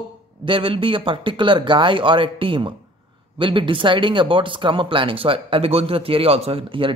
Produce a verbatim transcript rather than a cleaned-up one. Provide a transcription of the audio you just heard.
There will be a particular guy or a team will be deciding about Scrum planning. So I, I'll be going through the theory also here.